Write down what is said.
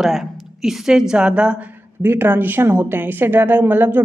रहा है, इससे ज़्यादा भी ट्रांजिशन होते हैं। इससे ज़्यादा मतलब जो।